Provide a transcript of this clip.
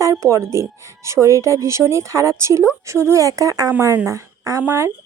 তার পরদিন। শরীরটা ভীষণই খারাপ ছিল, শুধু একা আমার না, আমার।